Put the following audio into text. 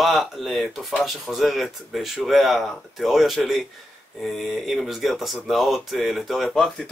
לתופעה שחוזרת בשיעורי התיאוריה שלי, אם במסגרת הסדנאות לתיאוריה פרקטית.